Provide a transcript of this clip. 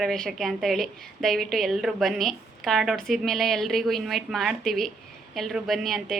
ಪ್ರವೇಶಕ್ಕೆ ಅಂತ ಹೇಳಿ. ದಯವಿಟ್ಟು ಎಲ್ಲರೂ ಬನ್ನಿ. ಕಾರ್ಡ್ ಹೊಡ್ಸಿದ ಮೇಲೆ ಎಲ್ರಿಗೂ ಇನ್ವೈಟ್ ಮಾಡ್ತೀವಿ, ಎಲ್ಲರೂ ಬನ್ನಿ ಅಂತ.